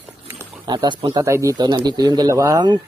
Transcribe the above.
Tapos punta tayo dito, nandito yung dalawang.